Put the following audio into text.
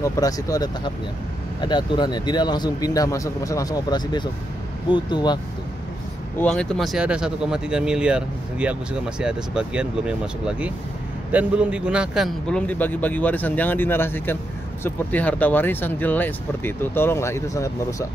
Operasi itu ada tahapnya, ada aturannya, tidak langsung pindah masuk rumah sakit langsung operasi besok. Butuh waktu. Uang itu masih ada 1,3 miliar, di Agus juga masih ada sebagian, belum yang masuk lagi, dan belum digunakan, belum dibagi-bagi warisan. Jangan dinarasikan seperti harta warisan jelek seperti itu. Tolonglah, itu sangat merusak.